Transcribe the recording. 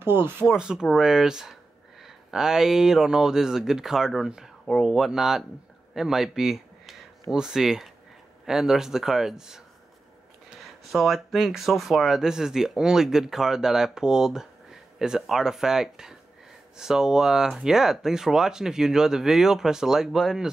Pulled 4 super rares. I don't know if this is a good card or whatnot. It might be. We'll see. And the rest of the cards. So I think so far this is the only good card that I pulled. Is an artifact. So yeah, thanks for watching. If you enjoyed the video, press the like button.